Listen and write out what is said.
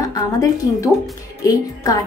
আমাদের কিন্তু এই।